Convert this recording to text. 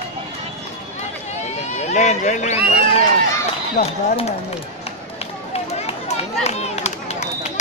Well done, well done, well done. జారింది అమ్మాయి.